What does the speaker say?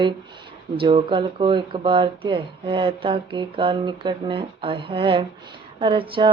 जो कल को इक बार धिऐहै, ताके काल निकट नहिं ऐहै। रच्छा।